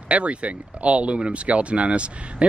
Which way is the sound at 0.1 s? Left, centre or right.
Right.